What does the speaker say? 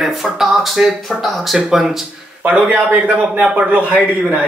फटाक से फटाक से पंच पढ़ोगे आप, एकदम अपने आप पढ़ लो, हाइड की बिना।